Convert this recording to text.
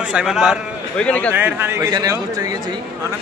Simon বার, ওইখানে ঘুরতে গেছি।